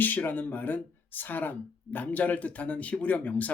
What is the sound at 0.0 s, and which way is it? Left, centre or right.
Speech, left.